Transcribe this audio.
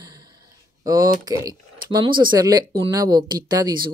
Ok, vamos a hacerle una boquita.